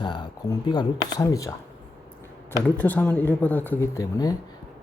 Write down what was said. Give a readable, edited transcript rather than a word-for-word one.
자, 공비가 루트 3이죠. 자, 루트 3은 1보다 크기 때문에.